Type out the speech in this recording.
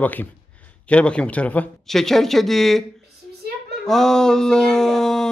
Bakayım. Gel bakayım bu tarafa. Şeker kedi. Bir şey yapmam. Allah.